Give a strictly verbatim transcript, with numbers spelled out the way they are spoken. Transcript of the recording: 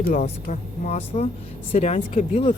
Будь ласка, масло селянське біло.